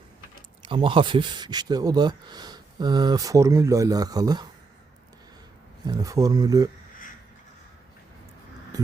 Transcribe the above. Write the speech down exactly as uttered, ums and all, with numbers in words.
Ama hafif. İşte o da e, formülle alakalı. Yani formülü.